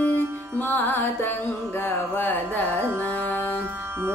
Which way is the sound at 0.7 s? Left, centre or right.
Left.